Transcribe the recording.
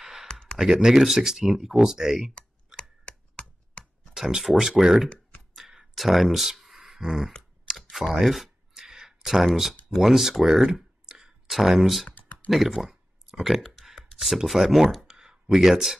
I get negative 16 equals a times 4 squared times 5 times 1 squared times negative 1. Okay, simplify it more. We get